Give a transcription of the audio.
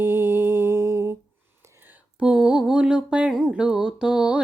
పువ్వులు పండ్లు.